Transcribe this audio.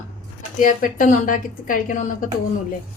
പെട്ടെന്ന് ഉണ്ടാക്കി കഴിക്കണമെന്നൊക്കെ തോന്നൂലേ.